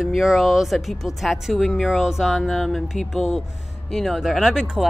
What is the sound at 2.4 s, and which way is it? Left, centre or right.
Speech, centre.